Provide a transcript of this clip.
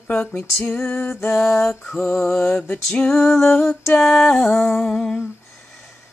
Broke me to the core, but you looked down.